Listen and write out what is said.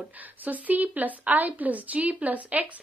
So C plus I plus G plus X.